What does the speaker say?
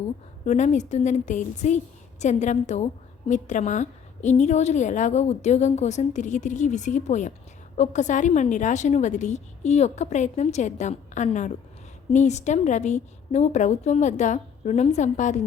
రుణం ఇస్తుందని తెలిసి చంద్రంతో, మిత్రమా, ఇన్ని రోజులు ఎలాగో ఉద్యోగం కోసం తిరిగి తిరిగి విసిగిపోయాం. ఒక్కసారి మన నిరాశను వదిలి ఈ ఒక్క ప్రయత్నం చేద్దాం అన్నాడు. నీ ఇష్టం రవి, నువ్వు ప్రభుత్వం వద్ద రుణం సంపాదించి.